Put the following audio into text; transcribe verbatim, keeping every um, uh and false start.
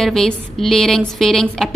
Airways, larynx, pharynx.